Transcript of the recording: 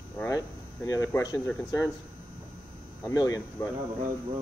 All right. Any other questions or concerns? A million, but. Can I have a hug, bro?